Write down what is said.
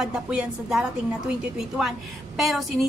Na po yan sa darating na 2021. Pero